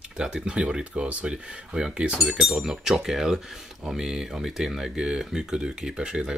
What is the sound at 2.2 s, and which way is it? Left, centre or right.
Speech, centre.